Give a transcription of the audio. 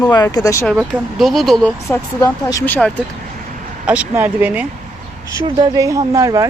Var arkadaşlar, bakın dolu dolu saksıdan taşmış artık aşk merdiveni. Şurada reyhanlar var.